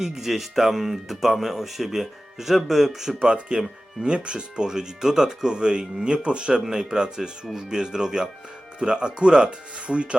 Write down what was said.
I gdzieś tam dbamy o siebie, żeby przypadkiem nie przysporzyć dodatkowej, niepotrzebnej pracy służbie zdrowia, która akurat swój czas.